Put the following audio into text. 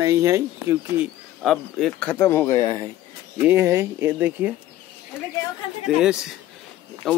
नहीं है क्योंकि अब एक ख़त्म हो गया है। ये है, ये देखिए, तो ये।